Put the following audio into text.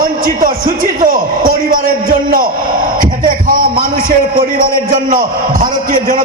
বঞ্চিত সূচিত পরিবারের জন্য, খেটে খাওয়া মানুষের পরিবারের জন্য ভারতীয় জনতা।